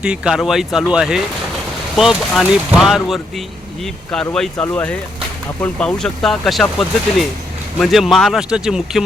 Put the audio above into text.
कारवाई चालू आहे. पब आणि बारवरती ही कारवाई चालू आहे. आपण पाहू शकता कशा पद्धतीने म्हणजे महाराष्ट्राचे मुख्यमंत्री.